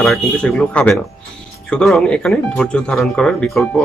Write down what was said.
তারা কিন্তু সেগুলো খাবে না। সুতরাং এখানে ধৈর্য ধারণ করার বিকল্প।